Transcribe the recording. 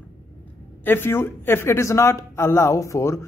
If it is not allow for